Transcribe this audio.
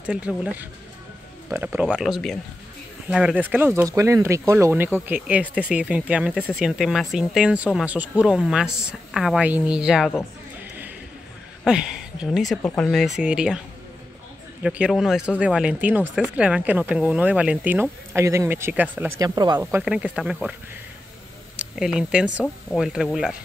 Este es el regular, para probarlos bien. La verdad es que los dos huelen rico, lo único que este sí definitivamente se siente más intenso, más oscuro, más avainillado. Ay, yo ni sé por cuál me decidiría. Yo quiero uno de estos de Valentino. ¿Ustedes creerán que no tengo uno de Valentino? Ayúdenme, chicas, las que han probado. ¿Cuál creen que está mejor? ¿El intenso o el regular?